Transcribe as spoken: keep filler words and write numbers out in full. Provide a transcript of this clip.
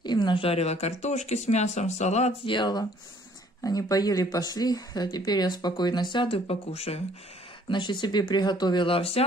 Им нажарила картошки с мясом, салат сделала. Они поели, пошли. А теперь я спокойно сяду и покушаю. Значит, себе приготовила овсянку.